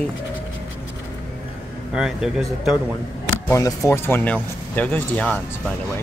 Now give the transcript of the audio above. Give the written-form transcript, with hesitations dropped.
All right, there goes the third one. We're on the fourth one now. There goes the odds, by the way.